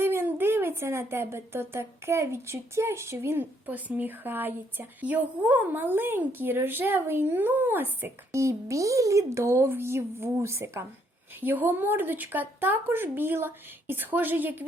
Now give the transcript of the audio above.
Він дивиться на тебе, то таке відчуття, що він посміхається. Його маленький рожевий носик і білі довгі вусика. Його мордочка також біла і схожа, як